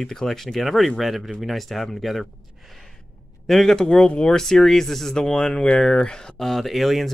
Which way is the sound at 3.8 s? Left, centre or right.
Left.